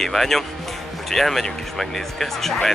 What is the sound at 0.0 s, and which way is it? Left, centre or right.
Speech, centre.